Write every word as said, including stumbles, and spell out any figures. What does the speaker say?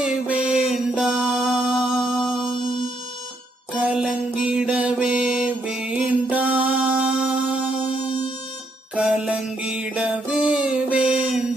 வேண்டாம், கலங்கிடவே வேண்டாம், கலங்கிடவே வேண்டாம்.